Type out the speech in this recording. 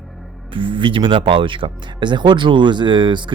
Відьмина паличка. Знаходжу.